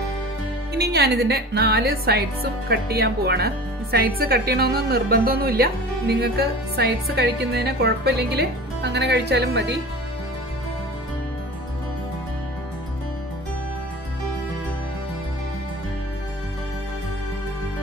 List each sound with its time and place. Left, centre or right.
0.7 s speech: right